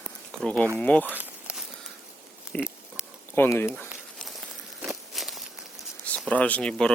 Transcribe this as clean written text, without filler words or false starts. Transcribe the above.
Кругом мох. І он він. Справжній.